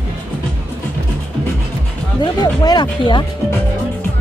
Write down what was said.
A little bit wet up here.